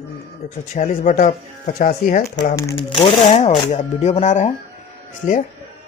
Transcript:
146/85 है। थोड़ा हम बोल रहे हैं और आप वीडियो बना रहे हैं इसलिए।